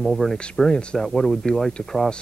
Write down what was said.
Over and experience that, what it would be like to cross.